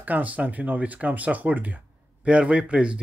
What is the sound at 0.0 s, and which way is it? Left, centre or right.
A man's voice, right.